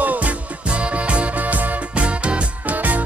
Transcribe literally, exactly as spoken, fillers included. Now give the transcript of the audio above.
(no speech)